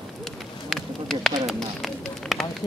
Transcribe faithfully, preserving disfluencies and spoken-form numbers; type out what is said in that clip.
この人かけっぱらやな。